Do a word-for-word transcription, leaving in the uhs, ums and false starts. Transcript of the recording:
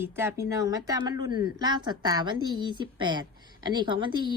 จ้าพี่น้องมาจ้ามารุ่นลาวสตาร์วันที่ ยี่สิบแปด อันนี้ของวันที่